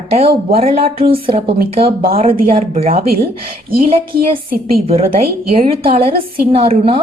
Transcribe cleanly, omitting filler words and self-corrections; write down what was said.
வரலாற்று சிறப்புமிக்க பாரதியார் விழாவில் இலக்கிய சிற்பி விருதை எழுத்தாளர் சின்னாருணா